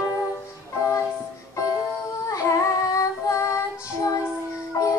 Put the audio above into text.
Voice, you have a choice.